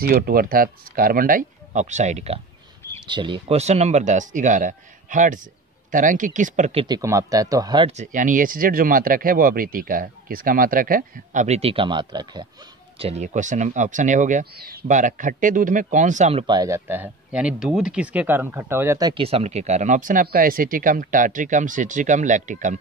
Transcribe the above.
CO2 अर्थात carbon dioxide का। चलिए question number 10 11, hertz तरंग की किस प्रकृति को मापता है? तो हर्ट्ज यानी HZ जो मात्रक है वो आवृत्ति का है। किसका मात्रक है? आवृत्ति का मात्रक है। चलिए question number option A हो गया। 12, खट्टे दूध में कौन सा अम्ल पाया जाता है? यानी दूध किसके कारण खट्टा हो जाता है, किस अम्ल के कारण? ऑप्शन आपका एसिटिक अम्ल, टार्ट्रिक अम्ल, सिट्रिक अम्ल, लैक्टिक अम्ल।